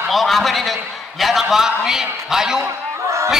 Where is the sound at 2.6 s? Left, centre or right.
Right.